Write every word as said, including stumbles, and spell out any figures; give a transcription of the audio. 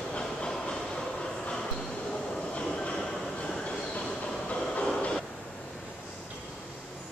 (no speech)